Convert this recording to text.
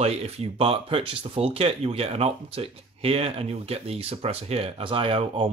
If you purchase the full kit, you will get an optic here and you will get the suppressor here, as I own